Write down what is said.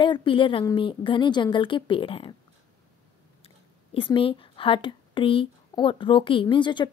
और पीले रंग में घने जंगल के पेड़ हैं। इसमें हट, ट्री और रॉकी मीन्स जो।